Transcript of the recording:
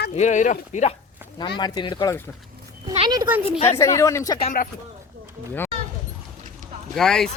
ಇರೋ ಇರೋ ಇರೋ, ನಾನು ಮಾಡ್ತೀನಿ, ಹಿಡ್ಕೊಳ್ಳೋ ವಿಷ್ಣು. ನಾನು ಇಟ್ಕೊಂತೀನಿ. ಸರಿ ಸರಿ, ಇರೋ ಒಂದು ನಿಮಿಷ, ಕ್ಯಾಮ್ರಾ. ಗಾಯ್ಸ್.